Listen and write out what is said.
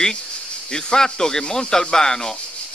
Il fatto che Montalbano